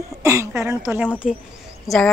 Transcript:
କାରଣ ତଲେ ମତେ ଜାଗା।